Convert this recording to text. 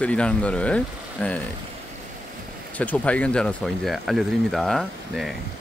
이라는 거를 최초 발견자로서 이제 알려드립니다. 네.